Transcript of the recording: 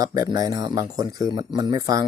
แบบไหนนะครับบางคนคือมันไม่ฟัง